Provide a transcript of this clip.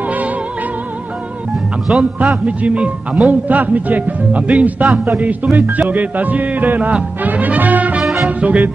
Am Sonntag mit Jimmy, am Montag mit Jack, am Dienstag, da gehst du mit Jack. So geht das jede Nacht. So geht.